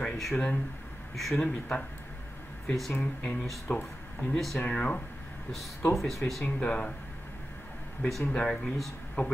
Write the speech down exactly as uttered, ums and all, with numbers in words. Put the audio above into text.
Right, it shouldn't, you shouldn't be facing any stove. In this scenario, the stove is facing the basin directly.